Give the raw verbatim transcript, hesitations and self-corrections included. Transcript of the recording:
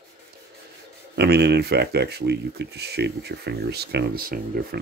I mean, and in fact, actually, you could just shade with your fingers, kind of the same difference.